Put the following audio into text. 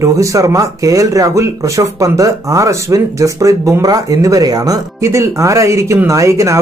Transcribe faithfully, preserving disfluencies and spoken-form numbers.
Rohit Sharma, K L Rahul, Rishabh Pant, R Ashwin, Jasprit Bumrah എന്നിവരെയാണ്. ഇതിൽ ആരായിരിക്കും നായകനാവുക?